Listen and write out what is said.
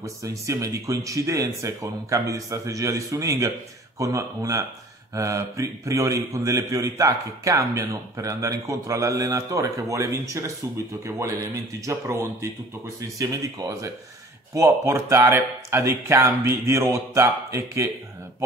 Questo insieme di coincidenze con un cambio di strategia di Suning, con delle priorità che cambiano per andare incontro all'allenatore che vuole vincere subito, che vuole elementi già pronti, tutto questo insieme di cose può portare a dei cambi di rotta e che